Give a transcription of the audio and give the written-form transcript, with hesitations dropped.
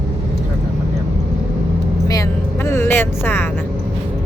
คันนั้นมันแล่น แม่นมันแล่นช้านะ